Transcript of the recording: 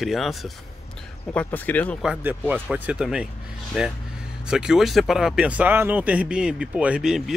Crianças. Um quarto para as crianças, um quarto de depósito, pode ser também, né? Só que hoje você parar pra pensar, ah, não tem Airbnb. Pô, Airbnb.